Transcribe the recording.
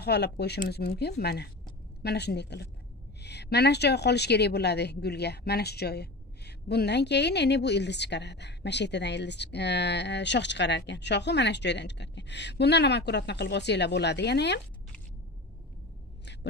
Baholab qo'yishimiz mumkin. Mana shunday qilib. Mana shu joyi qolishi kerak bo'ladi gulga, mana shu joyi. Bundan keyin endi bu ildiz chiqaradi. Mana shu yerdan ildiz shox chiqarar ekan. Shoxi mana shu joydan chiqar ekan. Bundan ham akkuratno qilib olsanglar bo'ladi yana ham.